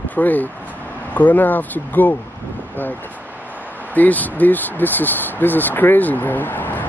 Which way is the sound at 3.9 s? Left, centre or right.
Left.